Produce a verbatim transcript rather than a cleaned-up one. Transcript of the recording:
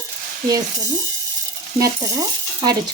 వేసుకొని మెత్తగా ఆడించు.